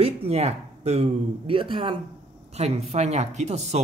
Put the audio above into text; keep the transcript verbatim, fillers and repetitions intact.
Rip nhạc từ đĩa than thành file nhạc kỹ thuật số.